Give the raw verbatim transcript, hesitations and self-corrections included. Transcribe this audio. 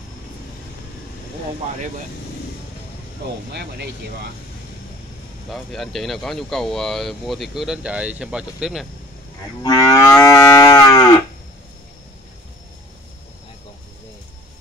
Đó thì anh chị nào có nhu cầu uh, mua thì cứ đến trại xem bò trực tiếp nha.